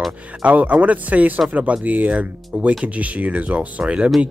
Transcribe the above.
I wanted to say something about the Awakened Ji Shiyoon as well. Sorry, let me